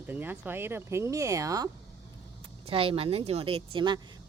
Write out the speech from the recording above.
저 아이 이름 백미예요. 저 아이 맞는지 모르겠지만.